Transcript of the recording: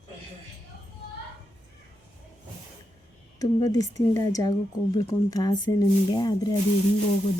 ತುಂಬ ದಿವಸದಿಂದ ಆ ಜಾಗಕ್ಕೆ ಹೋಗಬೇಕು ಅಂತ ಆಸೆ ನನಗೆ, ಆದರೆ ಅದು ಹೆಂಗೆ ಹೋಗೋದು?